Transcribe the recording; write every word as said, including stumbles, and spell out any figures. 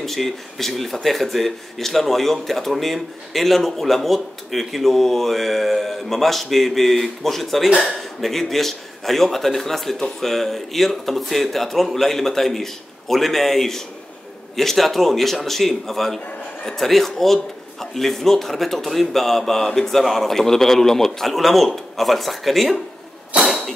שבשביל לפתח את זה, יש לנו היום תיאטרונים, אין לנו אולמות כאילו ממש ב, ב, כמו שצריך. נגיד יש, היום אתה נכנס לתוך עיר, אתה מוצא תיאטרון אולי ל-מאתיים איש או ל-מאה איש. יש תיאטרון, יש אנשים, אבל צריך עוד לבנות הרבה תיאטרונים במגזר הערבי. אתה מדבר על אולמות. על אולמות, אבל שחקנים?